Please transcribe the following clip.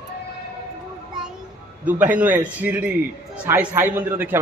Dubai ନୁହେଁ, ଶିରିଡ଼ି ସାଇ ମନ୍ଦିର ଦେଖିବା।